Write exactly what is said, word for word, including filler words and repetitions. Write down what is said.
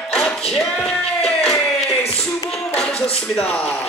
오케이, 수고 많으셨습니다.